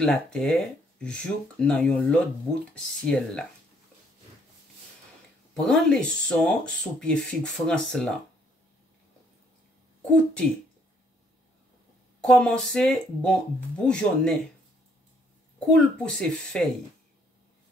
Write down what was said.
Latè jouk nan yon lòt bout syèl la. Pran leson sou pye fig frans lan. Koute! Kòmanse bon boujonnen, kou l pouse fèy.